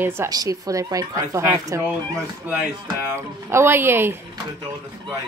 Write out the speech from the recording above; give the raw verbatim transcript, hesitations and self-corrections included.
It's actually before they break up for half term. All my splays down. Oh, are you? Took all the splays.